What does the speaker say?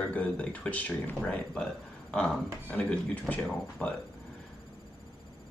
A good like Twitch stream, right? But and a good YouTube channel, but.